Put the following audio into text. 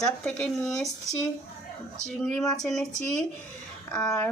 বাজার থেকে নিয়ে এসেছি চিংড়ি মাছ এনেছি, আর।